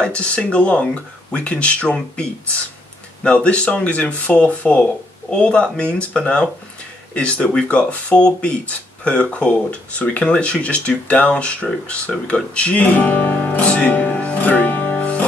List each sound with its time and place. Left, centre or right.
0.0 s speech: centre
12.5 s music: left